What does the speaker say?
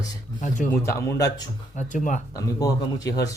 છે. સાચું. હું ચામુંડા જ છું. સાચું માં. તમે કહો કે હું ચેહર.